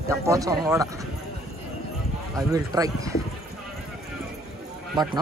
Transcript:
తెప్పోత్సవం కూడా. I will try, but.